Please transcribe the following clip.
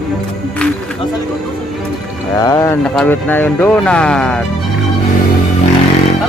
Ayan, nakawit na yung donut.